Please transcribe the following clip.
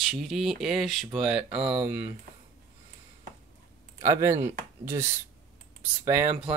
Cheaty-ish, but I've been just spam